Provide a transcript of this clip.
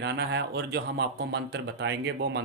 गिराना है और जो हम आपको मंत्र बताएंगे वो मंत्र।